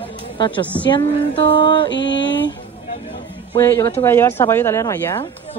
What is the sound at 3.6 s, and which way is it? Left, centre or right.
Speech, centre.